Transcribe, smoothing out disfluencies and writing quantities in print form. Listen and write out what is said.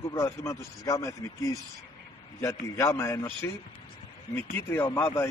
Πρωταθλήματος της ΓΑΜΑ Εθνικής για τη ΓΑΜΑ Ένωση. Νικήτρια ομάδα.